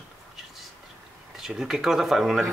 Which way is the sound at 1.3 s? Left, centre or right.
Centre.